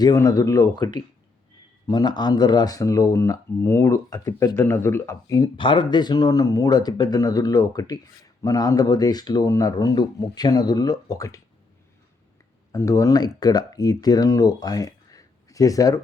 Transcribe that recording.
జీవనదుల్లో ఒకటి. మన ఆంధ్ర రాష్ట్రంలో ఉన్న మూడు అతిపెద్ద నదులు, భారతదేశంలో ఉన్న మూడు అతిపెద్ద నదుల్లో ఒకటి, మన ఆంధ్రప్రదేశ్లో ఉన్న రెండు ముఖ్య నదుల్లో ఒకటి. అందువలన ఇక్కడ ఈ తీరంలో చేశారు.